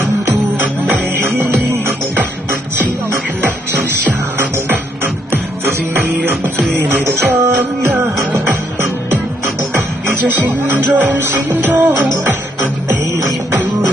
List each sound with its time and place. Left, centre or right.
0.6 s music: right
3.4 s music: right
6.1 s music: right
10.0 s music: right
13.5 s music: right